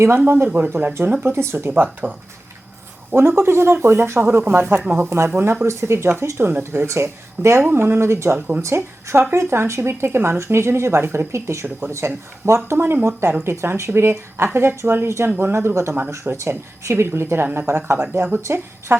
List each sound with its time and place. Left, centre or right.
0.3 s speech: right
1.2 s speech: right
1.7 s speech: right
7.7 s speech: right
12.5 s speech: right